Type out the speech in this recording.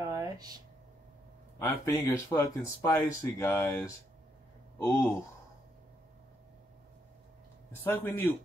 Gosh. My finger's fucking spicy, guys. Ooh. It's like when you...